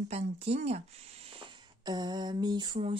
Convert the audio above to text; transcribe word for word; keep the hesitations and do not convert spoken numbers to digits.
Painting. Euh, mais ils font